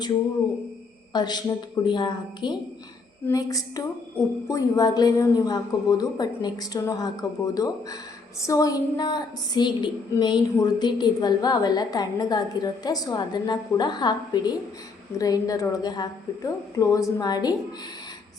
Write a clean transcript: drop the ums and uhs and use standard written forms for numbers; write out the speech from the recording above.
ಚೂರು ಅರ್ಶಿನದ ಪುಡಿ ಹಾಕಿ, ನೆಕ್ಸ್ಟು ಉಪ್ಪು ಇವಾಗಲೇ ನೀವು ಹಾಕೋಬೋದು, ಬಟ್ ನೆಕ್ಸ್ಟೂ ಹಾಕೋಬೋದು. ಸೊ ಇನ್ನು ಸೀಗಡಿ ಮೇಯ್ನ್ ಹುರಿದಿಟ್ಟಿದ್ವಲ್ವ, ಅವೆಲ್ಲ ತಣ್ಣಗಾಗಿರುತ್ತೆ. ಸೊ ಅದನ್ನು ಕೂಡ ಹಾಕಿಬಿಡಿ. ಗ್ರೈಂಡರ್ ಒಳಗೆ ಹಾಕಿಬಿಟ್ಟು ಕ್ಲೋಸ್ ಮಾಡಿ.